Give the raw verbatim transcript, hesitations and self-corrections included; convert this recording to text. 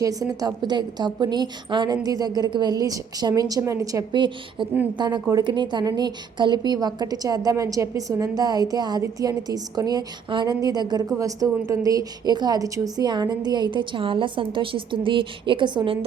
చేసిన తప్పు తప్పుని ఆనంది దగ్గరికి వెళ్ళి క్షమించమని చెప్పి తన కొడుకుని తనని కలిపి ఒక్కటి చేద్దామని చెప్పి సునంద అయితే ఆదిత్యాన్ని తీసుకొని ఆనంది దగ్గరకు వస్తూ ఉంటుంది. ఇక అది చూసి ఆనంది అయితే చాలా సంతోషిస్తుంది. ఇక సునంద.